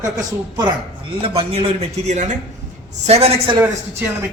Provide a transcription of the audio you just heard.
ഒക്കെ സൂപ്പറാണ്. നല്ല ഭംഗിയുള്ള ഒരു മെറ്റീരിയലാണ്. 7XL വരെ സ്റ്റിച്ച് ചെയ്യാനുള്ള.